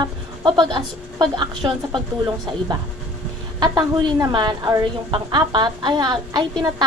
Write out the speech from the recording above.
O pag-aksyon sa pagtulong sa iba. At ang huli naman or yung pang-apat ay tinatawag.